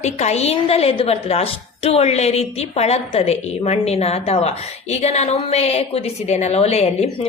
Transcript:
ಕೈಯಿಂದಲೇ ಎದ್ದು ಬರ್ತದೆ, ಅಷ್ಟು ಒಳ್ಳೆ ರೀತಿ ಪಳಗ್ತದೆ ಈ ಮಣ್ಣಿನ ತವ. ಈಗ ನಾನು ಒಮ್ಮೆ ಕುದಿಸಿದ್ದೇನಲ್ಲ ಒಲೆಯಲ್ಲಿ.